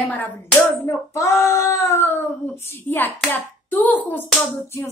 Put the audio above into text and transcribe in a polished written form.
É maravilhoso, meu povo! E aqui a Tour com os produtinhos.